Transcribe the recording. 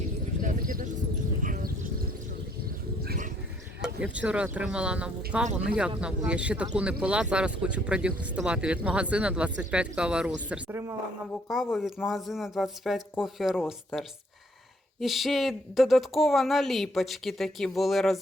Я вчора отримала нову каву. Ну як нову? Я ще таку не пила, зараз хочу продегустувати від магазину 25 Кава Ростерс. Отримала нову каву від магазину 25 Coffee Roasters. І ще й додатково наліпочки такі були.